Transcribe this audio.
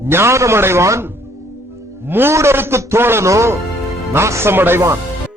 ஞானமடைவான், மூடருக்கு தோழனோ நாசமடைவான்.